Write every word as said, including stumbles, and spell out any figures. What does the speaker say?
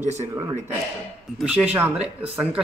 ಸೇವೆಗಳು ನಡೀತಾ ಇರ್ತವೆ. ವಿಶೇಷ ಅಂದರೆ ಸಂಕಷ್ಟ.